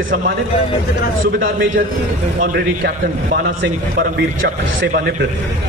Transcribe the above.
सम्मानित सूबेदार major honorary captain Bana Singh Paramvir Chakra सेवानिवृत्त।